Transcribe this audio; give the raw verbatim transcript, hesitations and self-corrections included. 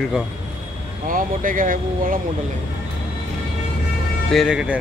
का। हाँ मोटे का है, वो वाला मॉडल है। तेरे के टायर।